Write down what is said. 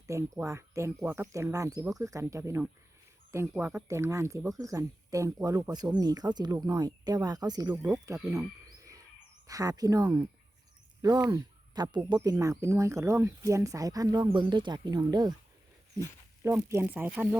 แตงกวาแตงกวากับแตงล้านสิบ่คือกันจ้ะพี่น้อง แตงกวากับแตงล้านสิบ่คือกัน แตงกวาลูกผสมนี่เขาสิลูกน้อย แต่ว่าเขาสิลูกดกจ้ะพี่น้อง ถ้าพี่น้อง ลองถ้าปลูกบ่เป็นหมากเป็นหน่วยก็ลองเปลี่ยนสายพันธุ์ลองเบิ่งเด้อจ้ะพี่น้องเด้อ นี่ลองเปลี่ยนสายพันธุ์